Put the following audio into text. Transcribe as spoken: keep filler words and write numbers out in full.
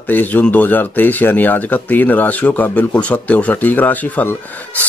तेईस जून दो हज़ार तेईस यानी आज का तीन राशियों का बिल्कुल सत्य और सटीक राशिफल।